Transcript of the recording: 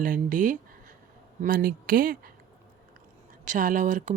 అండి. మనకి చాలా వరకు.